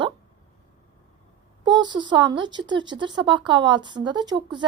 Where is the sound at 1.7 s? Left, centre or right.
Centre.